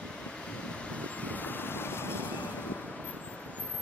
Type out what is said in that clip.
(no speech)